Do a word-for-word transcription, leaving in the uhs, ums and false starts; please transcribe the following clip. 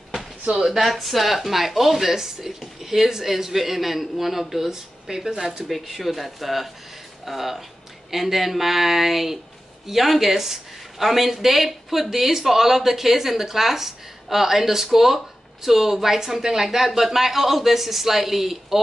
So that's uh, my oldest. His is written in one of those papers. I have to make sure that the, uh, and then my youngest, I mean, they put these for all of the kids in the class, uh, in the school, to write something like that. But my oldest is slightly